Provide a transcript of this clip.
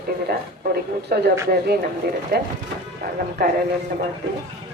ಇದ್ದೀರಾ, ಅವ್ರಿಗೆ ಮುಟ್ಸೋ ಜವಾಬ್ದಾರಿ ನಮ್ದಿರುತ್ತೆ. ನಮ್ಮ ಕಾರ್ಯಾಲಯದಿಂದ ಮಾಡ್ತೀವಿ.